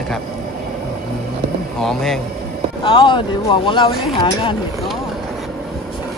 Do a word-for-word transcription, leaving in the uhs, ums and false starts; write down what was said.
ครับ หอมแห้ง เอาเดี๋ยวบอกว่าเราไม่หางานเห็นเนาะ